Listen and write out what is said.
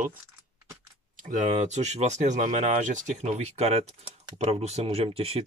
Což vlastně znamená, že z těch nových karet opravdu se můžeme těšit.